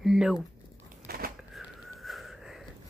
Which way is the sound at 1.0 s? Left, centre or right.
Right.